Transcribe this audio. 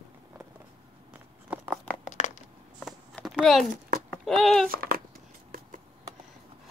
Run! Ah!